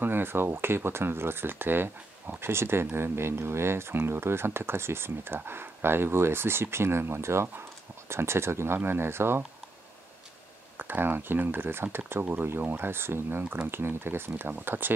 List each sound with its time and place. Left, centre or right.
0.0 s speech: right
10.8 s speech: right